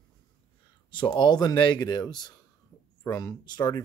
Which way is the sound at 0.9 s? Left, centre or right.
Centre.